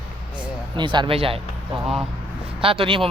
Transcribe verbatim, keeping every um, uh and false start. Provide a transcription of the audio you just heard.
นี่ นี่สันใบใหญ่ อ๋อ ถ้าตัวนี้ผม